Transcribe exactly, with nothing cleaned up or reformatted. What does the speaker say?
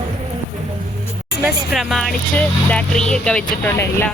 Christmas പ്രമാണിച്ച് ഇതാ tree ഒക്കെ വെച്ചിട്ടുണ്ട്. എല്ലാ.